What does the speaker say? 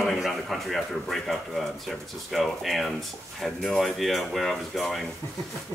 Around the country after a breakup in San Francisco and had no idea where I was going.